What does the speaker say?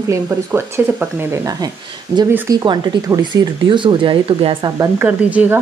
Flame पर इसको अच्छे से पकने देना है। जब इसकी क्वांटिटी थोड़ी सी रिड्यूस हो जाए तो गैस आप बंद कर दीजिएगा।